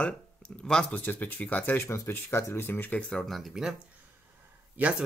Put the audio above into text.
V-am spus ce specificații are și pentru specificațiile lui se mișcă extraordinar de bine. Ia să